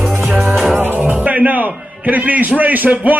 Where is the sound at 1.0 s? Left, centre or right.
Right.